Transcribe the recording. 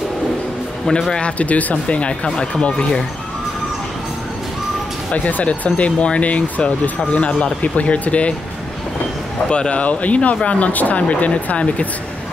Whenever I have to do something, I come over here. Like I said, it's Sunday morning, so there's probably not a lot of people here today. But you know, around lunchtime or dinner time, it gets